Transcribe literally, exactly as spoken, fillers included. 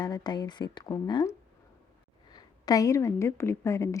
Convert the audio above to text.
தயிர் சேர்த்துக்கோங்க. தயிர் வந்து புளிப்பாக இருந்துச்சு.